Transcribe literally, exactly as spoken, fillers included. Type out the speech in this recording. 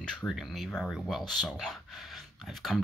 Treating me very well, so I've come.